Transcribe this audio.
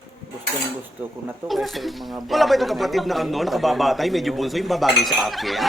Gustong gusto ko na to kaysa yung mga Wala ba itong kapatid na ano, nakababatay, medyo bunso, yung babagay sa akin?